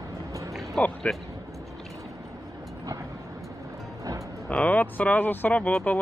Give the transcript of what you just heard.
Ох ты! Вот сразу сработало.